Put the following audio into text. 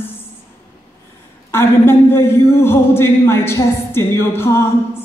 I remember you holding my chest in your palms.